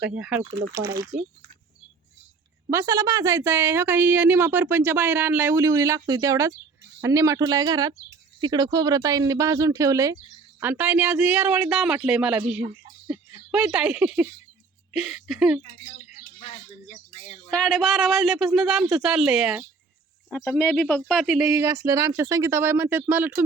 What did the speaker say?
काही हळकुंड फोडायची. मसाला भाजायचा आहे. हो काही निमा परपंच बाहेर आणलाय, उली उली लागतोय तेवढाच. आणि निमा ठुलाय घरात. तिकडं खोबरं ताईंनी भाजून ठेवलंय. आणि ताईने आज येरवाळी दामाटलंय मला बी. होय ताई? 12:30 वाजल्यापासूनच आमचं चाललंय या. आता मी बी बघ पातीला घासलं आणि आमच्या संगीताबाई म्हणतात मला.